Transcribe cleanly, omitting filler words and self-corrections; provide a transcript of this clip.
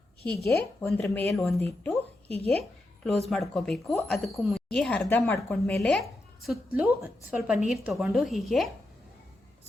ಹೀಗೆ ಒಂದ್ರ ಮೇಲೆ ಒಂದಿಟ್ಟು ಹೀಗೆ ಕ್ಲೋಸ್ ಮಾಡ್ಕೋಬೇಕು. ಅದಕ್ಕೂ ಮುಂಚೆ ಅರ್ಧ ಮಾಡ್ಕೊಂಡ್ಮೇಲೆ ಸುತ್ತಲೂ ಸ್ವಲ್ಪ ನೀರು ತೊಗೊಂಡು ಹೀಗೆ.